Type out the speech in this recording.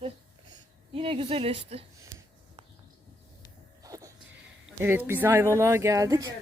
Yine güzel esti. Evet, biz Ayvalık'a geldik.